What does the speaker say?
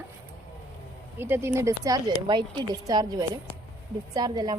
ഈറ്റത്തിൽ നിന്ന് ഡിസ്ചാർജ് വരും, white discharge വരും. ഡിസ്ചാർജ് എല്ലാം.